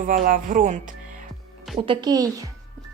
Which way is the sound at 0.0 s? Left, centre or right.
Right.